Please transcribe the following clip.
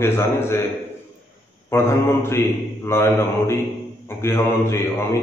জানি যে প্রধানমন্ত্রী নরেন্দ্র মোদী, গৃহমন্ত্রী অমিত।